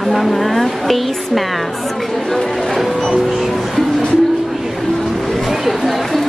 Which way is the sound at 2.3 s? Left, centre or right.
Centre.